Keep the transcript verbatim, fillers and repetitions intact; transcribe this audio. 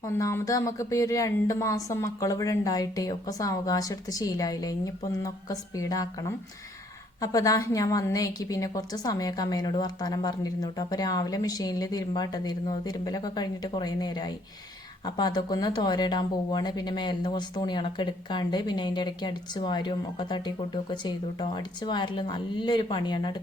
ഒന്നാമത് നമുക്കിപ്പോൾ ഈ ഒരു രണ്ട് മാസം മക്കൾ ഇവിടെ ഉണ്ടായിട്ടേ ഒക്കെ സാവകാശം എടുത്ത് ശീലമായില്ലേ. ഇനിയിപ്പോൾ ഒന്നൊക്കെ സ്പീഡാക്കണം. അപ്പോൾ അതാ ഞാൻ വന്നേക്ക് പിന്നെ കുറച്ച് സമയമൊക്കെ അമ്മേനോട് വർത്താനം പറഞ്ഞിരുന്നു കേട്ടോ. അപ്പോൾ രാവിലെ മെഷീനിൽ തിരുമ്പാട്ടതിരുന്നു. തിരുമ്പലൊക്കെ കഴിഞ്ഞിട്ട് കുറേ നേരമായി. അപ്പോൾ അതൊക്കെ ഒന്ന് തോരയിടാൻ പോവുകയാണ്. പിന്നെ മേലിന്ന് കുറച്ച് തുണികളൊക്കെ എടുക്കാണ്ട് പിന്നെ അതിന്റെ ഇടയ്ക്ക് അടിച്ച് വാരും ഒക്കെ തട്ടിക്കൂട്ടുകയൊക്കെ ചെയ്തു കേട്ടോ. അടിച്ച് വാരൽ നല്ലൊരു പണിയാണ്.